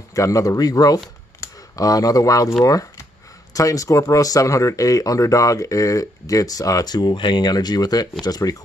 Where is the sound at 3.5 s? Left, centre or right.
Left.